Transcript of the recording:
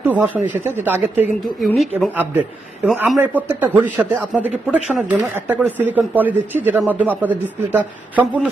2 version এসেছে, যেটা আগের থেকে কিন্তু ইউনিক এবং আপডেট। এবং আমরা এই প্রত্যেকটা ঘড়ির সাথে আপনাদেরকে প্রোটেকশনের জন্য একটা করে সিলিকন পলি দিচ্ছি, যেটার মাধ্যমে আপনাদের ডিসপ্লেটা সম্পূর্ণ।